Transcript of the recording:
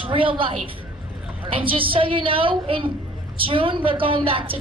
Real life. And just so you know, in June, we're going back to